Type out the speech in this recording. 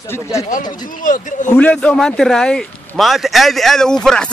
Guuleed oo maanta raayay. Maanta aad iyo aad ugu faraxsan.